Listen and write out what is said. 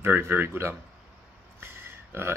Very, very good.